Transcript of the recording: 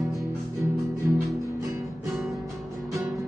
(no speech)